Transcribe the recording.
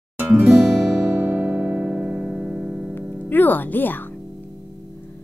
热量。